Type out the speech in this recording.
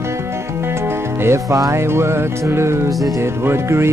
If I were to lose it, it would grieve.